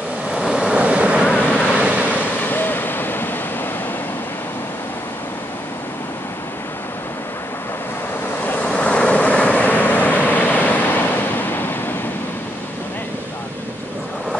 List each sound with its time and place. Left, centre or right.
0.3 s vehicle: centre
1.8 s waves: right
2.4 s waves: left
8.5 s vehicle: left